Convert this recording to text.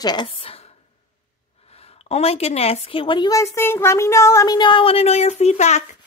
Oh my goodness. Okay, what do you guys think? Let me know. Let me know. I want to know your feedback.